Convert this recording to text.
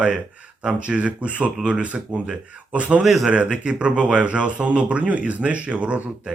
Там через якусь соту долю секунди основний заряд, який пробиває вже основну броню і знищує ворожу техніку.